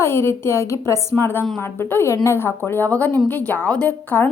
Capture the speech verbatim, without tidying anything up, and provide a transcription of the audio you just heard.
ಈ ರೀತಿಯಾಗಿ ಪ್ರೆಸ್ ಮಾಡ್ದಂಗೆ ಮಾಡಿಬಿಟ್ಟು ಎಣ್ಣೆಗೆ ಹಾಕ್ಕೊಳ್ಳಿ. ಆವಾಗ ನಿಮಗೆ ಯಾವುದೇ ಕಾರಣ.